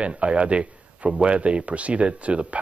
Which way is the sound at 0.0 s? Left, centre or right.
Right.